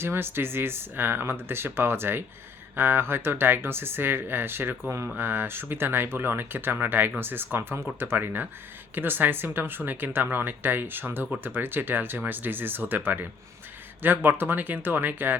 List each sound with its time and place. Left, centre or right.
0.0 s speech: right